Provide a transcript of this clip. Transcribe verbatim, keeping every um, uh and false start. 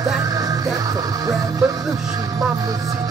That, that's a revolution, mama.